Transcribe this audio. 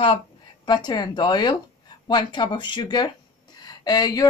Cup butter and oil, 1 cup of sugar. Your